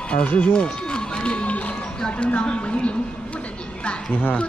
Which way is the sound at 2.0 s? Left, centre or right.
Left.